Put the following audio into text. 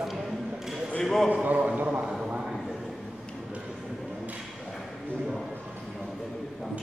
Ndo Romana.